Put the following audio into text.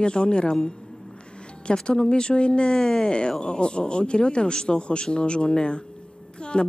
Για τα όνειρά μου. Και αυτό νομίζω είναι ο κυριότερος στόχος ενός γονέα. Να